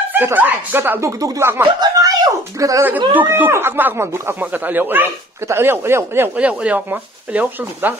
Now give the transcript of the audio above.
Gata, gata, gata, duc, duc, duc, acum. Gata, gata, gata, duc, duc, acum, acum, duc, acum, gata, îl iau, îl iau. Gata, îl iau, îl iau, îl iau, îl iau, îl iau acum. Îl iau și-l duc, da?